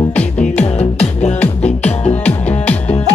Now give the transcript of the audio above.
Baby, love na love kita.